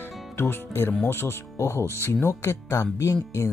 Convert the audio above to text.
tus hermosos ojos, sino que también en